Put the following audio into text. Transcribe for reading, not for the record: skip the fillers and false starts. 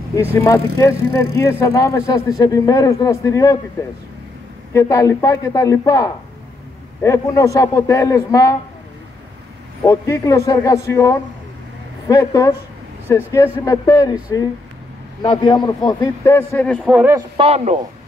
Οι σημαντικές συνεργίες ανάμεσα στις επιμέρους δραστηριότητες και τα λοιπά και τα λοιπά έχουν ως αποτέλεσμα ο κύκλος εργασιών φέτος σε σχέση με πέρυσι να διαμορφωθεί 4 φορές πάνω.